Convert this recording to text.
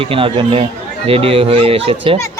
কেনার জন্য রেডি হয়ে এসেছে।